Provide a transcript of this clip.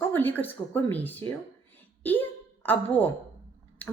Військово-лікарську комісію і або